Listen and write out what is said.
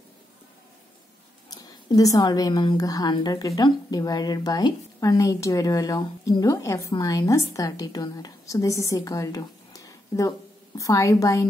ഇത് സോൾവ് ചെയ്യുമ്പോൾ നമുക്ക് 100 കിട്ടും, ഡിവൈഡഡ് ബൈ 180 വരുമല്ലോ, into F minus 32 എന്ന് വരും. So this is equal to ഇത് 5 ബൈ.